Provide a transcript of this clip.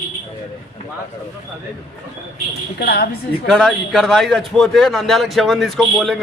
ఇక్కడ తాగి చచ్చిపోతే నంద్యాలకు శవం తీసుకొని పోలేం.